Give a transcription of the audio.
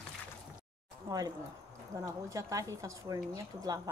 Olha, Dona Rose já tá aqui com as forminhas tudo lavado.